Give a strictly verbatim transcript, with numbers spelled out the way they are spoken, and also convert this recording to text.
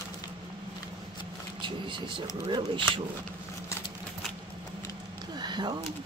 Jeez, these are really short. What the hell?